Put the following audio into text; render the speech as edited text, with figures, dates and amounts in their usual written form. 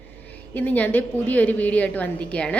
ഇന്ന് ഞാൻ പുതിയൊരു വീഡിയോ ആയിട്ട് വന്നിരിക്കുകയാണ്.